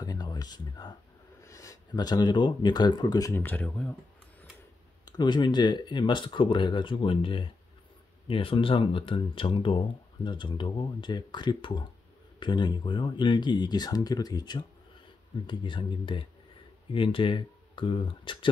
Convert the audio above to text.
나와 있습니다. 마찬가지로 미카엘 폴 교수님 자료고요. 그리고 보시면 이제 master curve로 해가지고 이제 손상 어떤 정도, 손상 정도고 이제 creep 변형이고요. 1기, 2기, 3기로 되어 있죠. 1기, 2기, 3기인데 이게 이제 그 측정.